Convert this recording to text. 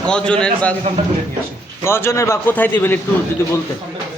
কজনের বা কোথায় দিবেন একটু যদি বলতেন।